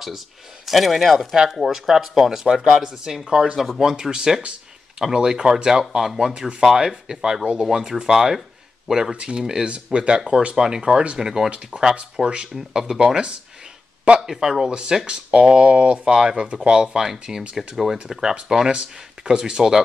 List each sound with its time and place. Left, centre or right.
0.7 s speech: centre
1.3 s speech: centre
3.5 s speech: centre
3.8 s speech: centre
9.1 s speech: right
9.4 s speech: centre
9.9 s speech: right
12.5 s speech: centre
18.7 s speech: right